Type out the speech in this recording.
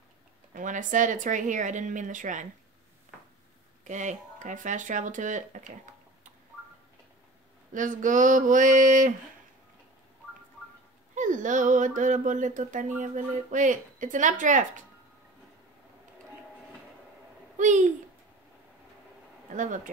And when I said it's right here, I didn't mean the shrine. Okay, can I fast travel to it? Okay. Let's go, boy! Hello, adorable little tiny village. Wait, it's an updraft! Whee! I love updraft.